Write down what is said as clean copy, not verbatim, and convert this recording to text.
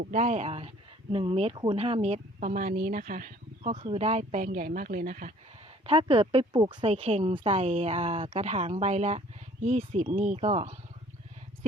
ได้1 เมตรคูณ5 เมตรประมาณนี้นะคะ ก็คือได้แปลงใหญ่มากเลยนะคะ ถ้าเกิดไปปลูกใส่เข่งใส่ กระถางใบละ20นี่ก็